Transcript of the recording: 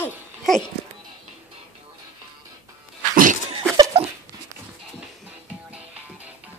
Hey.